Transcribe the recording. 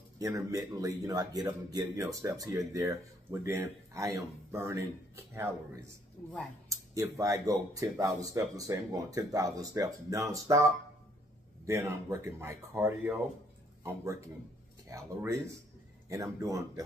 Intermittently, you know, I get up and get, you know, steps here and there. Well, then I am burning calories. Right. If I go 10,000 steps and say I'm going 10,000 steps nonstop, then I'm working my cardio, I'm working calories, and I'm doing the